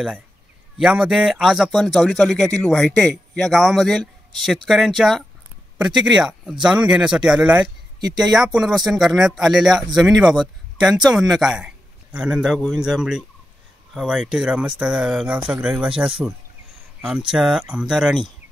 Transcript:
आहे. यामध्ये आज आपण जावली तालुक्यातील वाहिटे या गावामधील शेतकऱ्यांच्या प्रतिक्रिया जाणून घेण्यासाठी आलेलो आहेत की ते या पुनर्वसन करण्यात आलेल्या जमिनीबाबत त्यांचं म्हणणं काय आहे. आनंदा गोविंद जांभळे हा वायटे ग्रामस्थ गावचा रहिवासी असून आमच्या आमदारांनी.